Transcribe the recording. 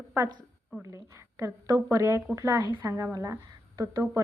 5 उरले. तर तो पर्याय कुठला आहे सांगा मला. तर तो.